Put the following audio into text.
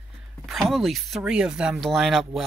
Probably three of them to line up well.